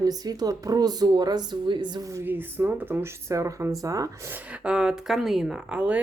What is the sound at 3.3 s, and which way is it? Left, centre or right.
Speech, right.